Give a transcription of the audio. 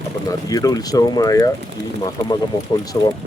അപ്പം നദിയുടെ ഉത്സവമായ ഈ മഹാമക മഹോത്സവം.